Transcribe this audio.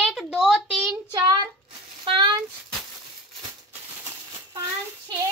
1 2 3 4 5 5 6।